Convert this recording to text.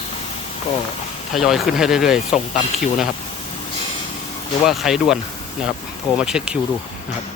ก็ทยอยขึ้นให้เรื่อยๆ ส่งตามคิวนะครับ หรือว่าใครด่วนนะครับ โทรมาเช็คคิวดูนะครับ